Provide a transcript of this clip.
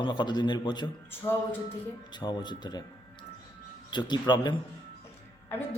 তোমরা কতদিন ধরে পড়ছো? 6 বছর থেকে। 6 বছর ধরে। তো কী প্রবলেম? আমি।